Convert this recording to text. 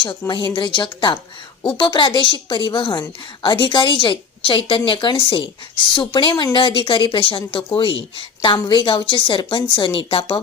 महेंद्र जगताप, उपप्रादेशिक परिवहन अधिकारी चैतन्य कणसे, सुपणे मंडळ अधिकारी प्रशांत कोळी, तांबवे गावचे सरपंच नीता पवार.